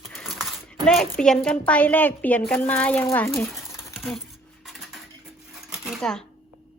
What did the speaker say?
แลกเปลี่ยนกันไปแลกเปลี่ยนกันมายังวะนี่ นี่ นี่จ้ะ